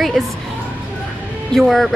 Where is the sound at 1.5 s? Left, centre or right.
Centre.